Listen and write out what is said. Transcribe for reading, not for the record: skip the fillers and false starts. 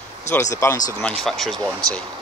as well as the balance of the manufacturer's warranty.